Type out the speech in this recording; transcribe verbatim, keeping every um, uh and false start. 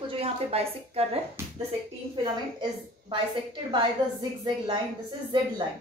जो यहाँ पे बाइसेक्ट कर रहे हैं, this actin filament is bisected by the zigzag line, this is Z line.